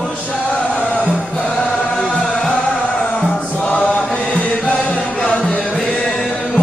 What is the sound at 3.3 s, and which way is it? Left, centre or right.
Chant, left.